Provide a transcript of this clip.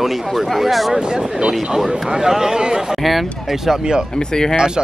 Don't eat pork, boys. Don't eat pork. Hand. Hey, shout me up. Let me see your hand.